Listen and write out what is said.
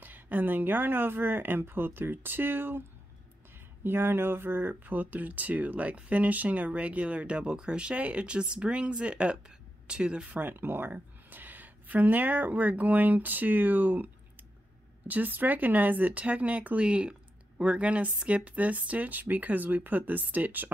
And then yarn over and pull through 2, yarn over, pull through 2, like finishing a regular double crochet. It just brings it up to the front more. From there, we're going to just recognize that technically we're going to skip this stitch because we put the stitch